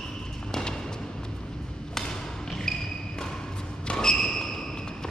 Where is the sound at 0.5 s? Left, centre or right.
Centre.